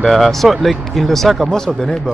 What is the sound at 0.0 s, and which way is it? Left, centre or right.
Speech, centre.